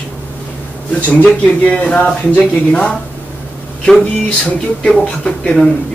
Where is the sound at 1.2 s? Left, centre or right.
Left.